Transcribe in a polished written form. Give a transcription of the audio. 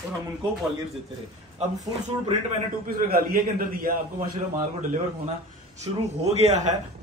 और हम उनको वॉल्यूम्स देते रहे। अब full suit print मैंने 2 पीस रगालिया के अंदर दिया आपको, माशाल्लाह माल को डिलीवर होना शुरू हो गया है।